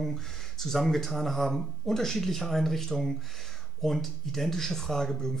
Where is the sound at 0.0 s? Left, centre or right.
Centre.